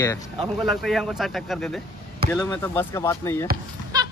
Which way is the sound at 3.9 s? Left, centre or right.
Centre.